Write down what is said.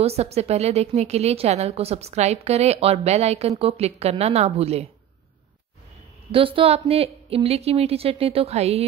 सबसे पहले देखने के लिए चैनल को सब्सक्राइब करें और बेल आइकन को क्लिक करना ना भूलें। दोस्तों, आपने इमली की मीठी चटनी तो खाई ही।